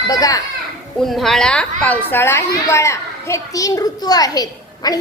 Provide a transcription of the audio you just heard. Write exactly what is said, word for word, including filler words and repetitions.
बघा, उन्हाळा, पावसाळा, हिवाळा हे तीन ऋतू आहेत. आणि.